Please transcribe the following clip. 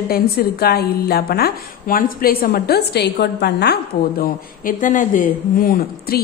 Tense இருக்கா? இல்லை. அப்போனா ஒன்ஸ் பிளேஸை மட்டும் ஸ்ட்ரைக் அவுட் பண்ணால் போதும். எத்தனை இது? 3, 3.